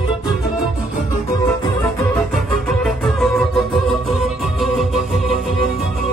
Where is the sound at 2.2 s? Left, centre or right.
Centre.